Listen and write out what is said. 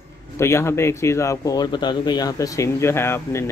तो यहाँ पे एक चीज़ आपको और बता दूं कि यहाँ पे सिम जो है आपने।